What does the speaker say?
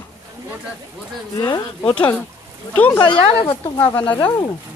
Ie, ohatran'ny tonga ihany rehefa tongavanareo.